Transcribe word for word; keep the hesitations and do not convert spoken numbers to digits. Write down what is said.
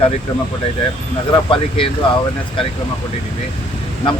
ಕಾರ್ಯಕ್ರಮ ಕೂಡ ಇದೆ. ನಗರ ಪಾಲಿಕೆಯಿಂದ ಅವೇರ್ನೆಸ್ ಕಾರ್ಯಕ್ರಮ ಕೊಟ್ಟಿದ್ದೀವಿ. ನಮ್ಮ.